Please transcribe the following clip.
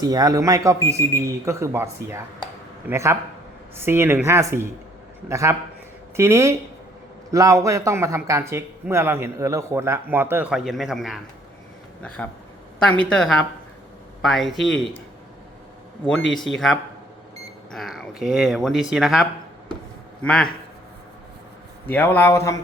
สียหรือไม่ก็ PCB ก็คือบอร์ดเสีย เห็นไหมครับ C154 นะครับ ทีนี้เราก็จะต้องมาทำการเช็คเมื่อเราเห็น Error Code แล้วมอเตอร์คอยล์เย็นไม่ทำงานนะครับ ตั้งมิเตอร์ครับ ไปที่โวลต์ DC ครับ โอเคโวลต์ DC นะครับ มา เดี๋ยวเราทำ